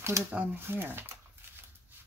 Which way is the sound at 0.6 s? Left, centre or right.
Right.